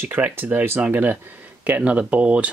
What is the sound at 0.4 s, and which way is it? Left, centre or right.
Speech, right.